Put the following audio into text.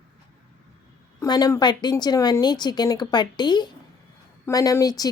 మనం పట్టించినవన్నీ చికెన్కి పట్టి మనం ఈ.